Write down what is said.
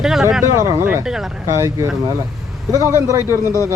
Red കളറാണല്ലേ? Red കളറാണ്. കായ്ക്ക് വരുന്നത് അല്ലേ? ഇതൊക്കെ നമുക്ക് എന്ത് റേറ്റ് വരുന്നുണ്ട് ഇതൊക്കെ?